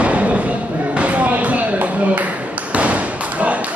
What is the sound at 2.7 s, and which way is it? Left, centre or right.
Thump, right.